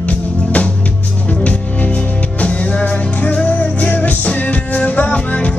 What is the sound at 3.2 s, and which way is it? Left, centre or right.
Music, left.